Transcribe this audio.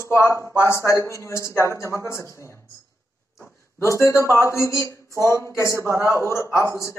उसको आप 5 तारीख में यूनिवर्सिटी जाकर जमा कर सकते हैं। दोस्तों ये तो बात हुई कि फॉर्म कैसे भरा और आप उसे।